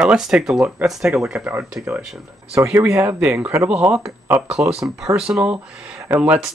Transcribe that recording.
Let's take a look at the articulation. So here we have the Incredible Hulk up close and personal, and let's